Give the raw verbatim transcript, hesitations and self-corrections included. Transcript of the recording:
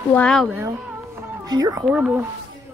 Wow, Belle. You're horrible.